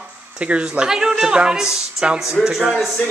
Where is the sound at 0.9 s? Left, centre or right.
Centre.